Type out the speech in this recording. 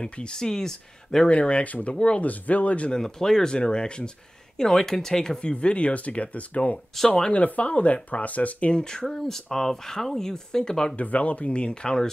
NPCs, their interaction with the world, this village, and then the players' interactions. You know, it can take a few videos to get this going. So I'm going to follow that process in terms of how you think about developing the encounters.